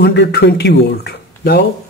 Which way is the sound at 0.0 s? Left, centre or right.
Left.